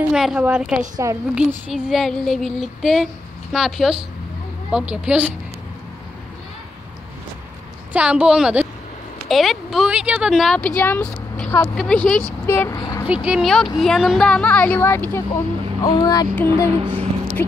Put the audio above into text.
Merhaba arkadaşlar. Bugün sizlerle birlikte ne yapıyoruz? Bok yapıyoruz. Tamam, bu olmadı. Evet, bu videoda ne yapacağımız hakkında hiçbir fikrim yok. Yanımda ama Ali var, bir tek onun hakkında bir